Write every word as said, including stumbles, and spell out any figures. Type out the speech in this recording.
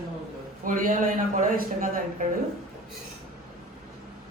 వడియాలైనా కూడా ఇష్టంగా తింటాడు.